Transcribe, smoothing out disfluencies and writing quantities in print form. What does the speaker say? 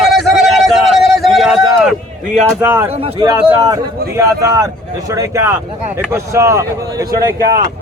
2000, 2000, 2000, 2000, 2000, 100 টাকা, 2100, 100 টাকা।